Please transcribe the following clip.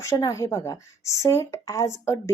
Option आहे बघा, set as a.